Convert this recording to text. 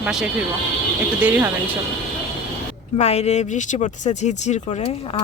বাসায় ফিরবো, একটু দেরি হবে ইনশাল্লাহ। বাইরে বৃষ্টি পড়তেছে ঝিরঝির করে।